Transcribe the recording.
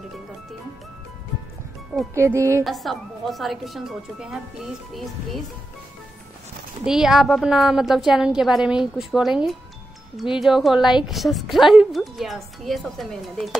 Editing करती हूँ। Okay दी। सब बहुत सारे क्वेश्चंस हो चुके हैं, please please please. दी आप अपना मतलब चैनल के बारे में कुछ बोलेंगे? वीडियो को like subscribe. Yes, ये सबसे मेन है। देखिए।